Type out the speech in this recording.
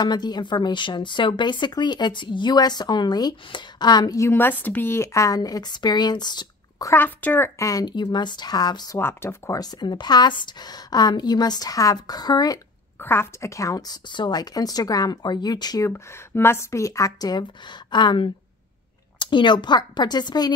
Some of the information. So basically it's US only. You must be an experienced crafter and you must have swapped, of course, in the past. You must have current craft accounts. So like Instagram or YouTube must be active. You know, participating.